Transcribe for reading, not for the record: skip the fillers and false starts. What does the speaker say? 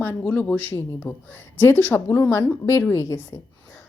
মানগুলো বসিয়ে নিব, যেহেতু সবগুলোর মান বের হয়ে গেছে।